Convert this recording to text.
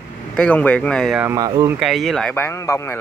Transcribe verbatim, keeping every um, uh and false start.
Cái công việc này mà ương cây với lại bán bông này.